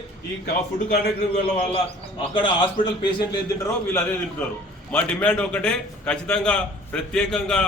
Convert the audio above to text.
ఈ food contractor వల్ల అక్కడ హాస్పిటల్ పేషెంట్లు ఏది తింటారో వీళ్ళు అదే తింటున్నారు. మా డిమాండ్ ఒకటే, ఖచ్చితంగా ప్రత్యేకంగా.